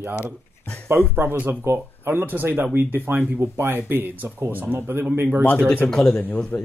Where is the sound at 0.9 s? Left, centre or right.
Right.